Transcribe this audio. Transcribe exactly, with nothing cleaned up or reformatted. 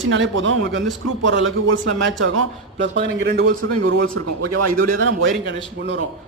போதும், உங்களுக்கு வந்து ஸ்க்ரூ போடுற அளவுக்கு ஹோல்ஸ்லாம் மேட்ச் ஆகும். ப்ளஸ் பார்த்தீங்கன்னா இங்கே ரெண்டு ஹோல்ஸ் இருக்கும், இங்கே ஒரு ஹோல்ஸ் இருக்கும். ஓகேவா? இது வழியாக தான் நம்ம ஒயரிங் கனெக்ஷன் கொண்டு வரோம்.